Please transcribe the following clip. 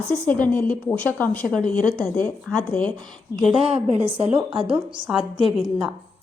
ಹಸಿ ಸೆಗಣಿಯಲ್ಲಿ ಪೋಷಕಾಂಶಗಳು ಇರುತ್ತದೆ, ಆದರೆ ಗಿಡ ಬೆಳೆಸಲು ಅದು ಸಾಧ್ಯವಿಲ್ಲ.